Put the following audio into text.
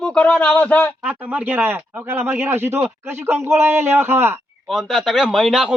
કરવાના આવે છે? આ તમાર ઘેર આયા, હવે કાલ અમાર ઘેર આવશે તો કશું કંકોળા એને લેવા ખાવા. આમ તો તગડે મહિના.